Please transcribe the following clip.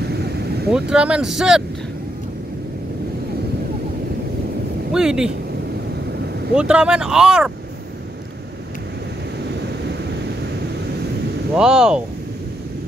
Ultraman Z. Wih, ini Ultraman Orb. Wow.